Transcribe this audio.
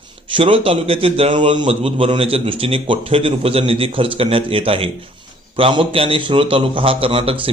शिरोळ तालुक्यातील दळणवळण मजबूत बनवण्याच्या दृष्टीने कोट्यवधी रुपयाचा निधी खर्च करण्यात येत आहे. प्रामुख्याने शिरोळ तालुका हा कर्नाटक.